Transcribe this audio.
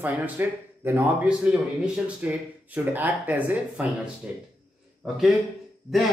Final state, then obviously your initial state should act as a final state. Okay, then.